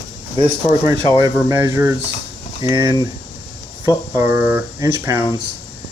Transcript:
This torque wrench, however, measures in foot or inch pounds.